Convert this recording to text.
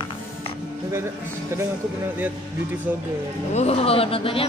Kadang aku pernah lihat beauty vlogger. Oh, nontonnya.